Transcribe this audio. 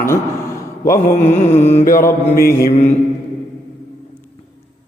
വഹും ബിറബ്ബിഹിം.